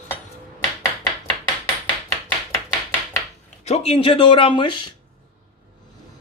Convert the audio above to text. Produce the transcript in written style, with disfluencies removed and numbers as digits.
Çok ince doğranmış.